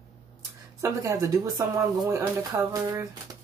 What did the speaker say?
Something have to do with someone going undercover.